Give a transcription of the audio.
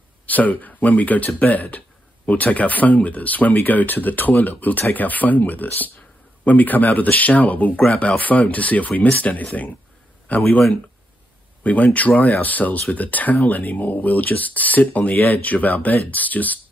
So when we go to bed, we'll take our phone with us. When we go to the toilet, we'll take our phone with us. When we come out of the shower, we'll grab our phone to see if we missed anything. And we won't dry ourselves with a towel anymore. We'll just sit on the edge of our beds, just